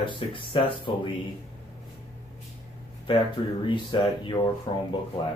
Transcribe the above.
Successfully factory reset your Chromebook laptop.